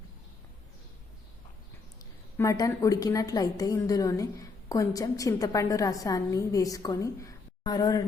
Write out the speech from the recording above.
mutton ఉడికినట్లయితే ఇందులోనే కొంచెం చింతపండు రసాన్ని వేసుకొని మరో 2